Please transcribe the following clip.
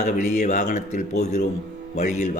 வெளியே வாகனத்தில் போகிறோம். வழியில்.